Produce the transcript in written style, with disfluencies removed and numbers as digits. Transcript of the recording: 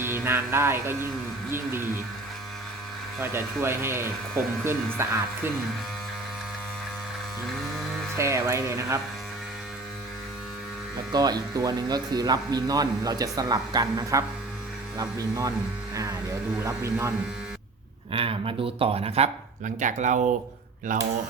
นานได้ก็ยิ่งดี ก็จะช่วยให้คมขึ้นสะอาดขึ้น ทิ้งแช่ไว้เลยนะครับ แล้วก็อีกตัวหนึ่งก็คือรับวีนอน เราจะสลับกันนะครับ รับวีนอนเดี๋ยวดูรับวีนอน มาดูต่อนะครับ หลังจากเรา